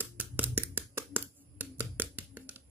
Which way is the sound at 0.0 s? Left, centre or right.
Centre.